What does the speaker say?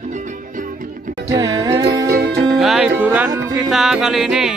Nah, hiburan kita kali ini.